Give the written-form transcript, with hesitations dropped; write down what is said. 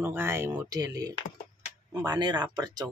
Ngono kae modele. Umpane ra percaya.